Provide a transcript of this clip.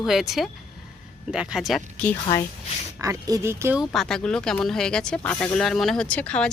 হয়েছে, দেখা যাক কি হয়। আর এদিকেও পাতাগুলো কেমন হয়ে গেছে, পাতাগুলো আর মনে হচ্ছে খাওয়া।